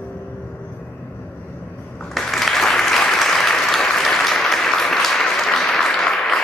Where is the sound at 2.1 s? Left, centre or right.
Centre.